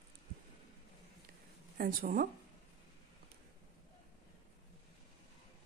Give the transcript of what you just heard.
هانتوما.